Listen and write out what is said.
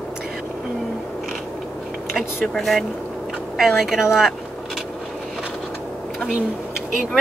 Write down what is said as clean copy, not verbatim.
It's super good. I like it a lot. I mean, you